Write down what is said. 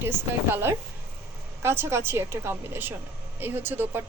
Sky colour, কাছাকাছি একটা combination. এই হচ্ছে দোপাট্টা।